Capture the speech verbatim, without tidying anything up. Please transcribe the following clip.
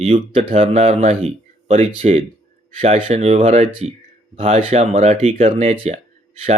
युक्त ठरणार नाही. परिच्छेद. शासन व्यवहाराची भाषा मराठी करण्याच्या.